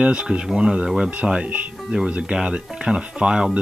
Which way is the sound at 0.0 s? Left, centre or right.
Right.